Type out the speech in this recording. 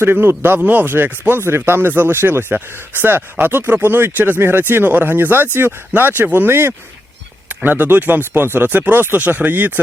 Ну, давно вже як спонсорів там не залишилося. Все. А тут пропонують через міграційну організацію, наче вони нададуть вам спонсора. Це просто шахраї, це.